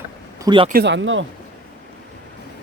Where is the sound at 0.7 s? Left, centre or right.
Right.